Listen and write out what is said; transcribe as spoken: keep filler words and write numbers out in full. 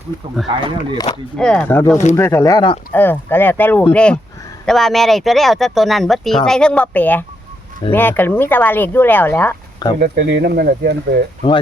มันต้องตายแล้วเรียก เออ สามตัวศูนย์ใส่แล้วเนาะ เออ ก็แล้วแต่ลูกเด้ แต่ว่าแม่ได้ตัวได้เอาแต่ตัวนั้นบ่ตี ครับ ใส่เทิงบ่แปร เออ แม่ก็มีแต่ว่าเลขอยู่แล้วแหล้ว ครับ ลอตเตอรี่น้ำนั่นแหละที่อันไป ว่า